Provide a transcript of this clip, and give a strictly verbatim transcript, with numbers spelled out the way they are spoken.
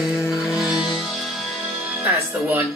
That's the one.